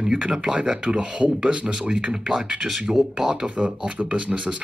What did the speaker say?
And you can apply that to the whole business, or you can apply it to just your part of the businesses.